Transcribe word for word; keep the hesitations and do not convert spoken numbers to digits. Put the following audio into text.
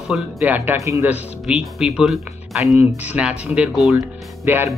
They are attacking the weak people and snatching their gold. They are.